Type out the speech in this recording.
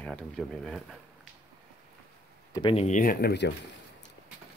ครับท่านผู้ชมเห็นไหมฮะ จะเป็นอย่างนี้เนี่ยท่านผู้ชม